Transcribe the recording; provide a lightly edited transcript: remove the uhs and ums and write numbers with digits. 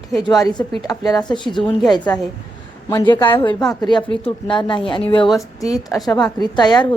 हे ज्वारीचं पीठ आपल्याला असं शिजवून घ्यायचं आहे, म्हणजे काय होईल, भाकरी आपली तुटणार नाही आणि व्यवस्थित अशा भाकरी तयार होतील.